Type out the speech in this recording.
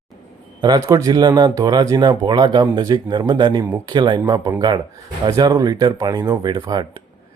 રાજકોટ જિલ્લાના ધોરાજીના ભોળા ગામ નજીક નર્મદાની મુખ્ય લાઇનમાં ભંગાણ, હજારો લીટર પાણીનો વેડફાટ.